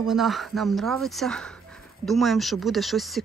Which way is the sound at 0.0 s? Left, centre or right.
Centre.